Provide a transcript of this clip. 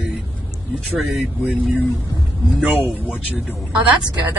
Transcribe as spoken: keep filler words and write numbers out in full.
You trade when you know what you're doing. Oh, that's good.